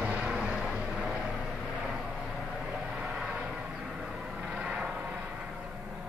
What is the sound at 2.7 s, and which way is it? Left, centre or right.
Vehicle, centre.